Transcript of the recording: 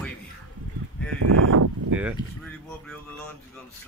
Nearly there. Yeah. It's really wobbly, all the lines have gone.